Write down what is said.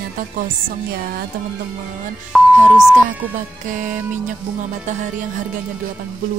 Ternyata kosong ya teman-teman. Haruskah aku pakai minyak bunga matahari yang harganya 80